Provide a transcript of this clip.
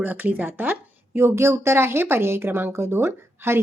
ओळखली जातात? योग्य उत्तर आहे पर्याय क्रमांक 2, हरित.